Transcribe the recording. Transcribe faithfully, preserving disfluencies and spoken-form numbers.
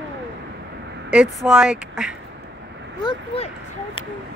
It's like... Look what